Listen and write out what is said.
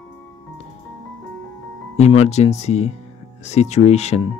Emergency situation.